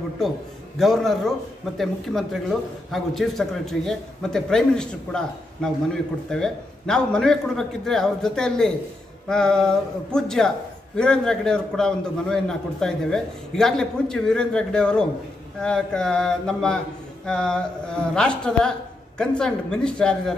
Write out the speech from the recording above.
ಬಿಟ್ಟು ಗವರ್ನರು ಮತ್ತು ಮುಖ್ಯಮಂತ್ರಿಗಳು ಹಾಗೂ ಚೀಫ್ ಸೆಕ್ರೆಟರಿಗೆ ಮತ್ತು ಪ್ರೈಮ್ ಮಿನಿಸ್ಟರ್ ಕೂಡ ನಾವು ಮನವಿ ಕೊಡ್ತೇವೆ. ನಾವು ಮನವಿ ಕೊಡಬೇಕಿದ್ರೆ ಅವ್ರ ಜೊತೆಯಲ್ಲಿ ಪೂಜ್ಯ ವೀರೇಂದ್ರ ಹೆಗ್ಗಡೆಯವರು ಕೂಡ ಒಂದು ಮನವಿಯನ್ನು ಕೊಡ್ತಾ ಇದ್ದೇವೆ. ಈಗಾಗಲೇ ಪೂಜ್ಯ ವೀರೇಂದ್ರ ಹೆಗ್ಗಡೆಯವರು ನಮ್ಮ ರಾಷ್ಟ್ರದ ಕನ್ಸರ್ನ್ಡ್ ಮಿನಿಸ್ಟರ್ ಯಾರಿದ್ದಾರೆ.